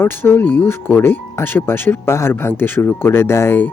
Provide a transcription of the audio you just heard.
Soul use করে আশেপাশের পাহাড় ভাঙতে শুরু করে দেয়।